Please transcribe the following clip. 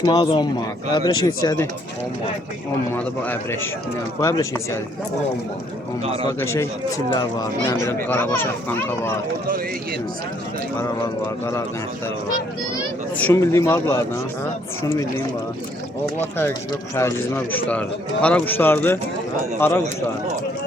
Manat 10 manat. Əbrəş neçədir? 10 manat. 10 manat bu əbrəş. Bu əbrəş neçədir? 10 manat. 10 manat. Bax qəşəng çillər var. Bir dənə belə qarabaş əfqanka var. Qaralar var, qara qənətlər var. Tuşun bildiyim var bunlardan? Tuşunu bildiyim var. Amma bunlar fərqli. Pərgizmə quşlardır. Hara quşlardır? Hara quşlardır?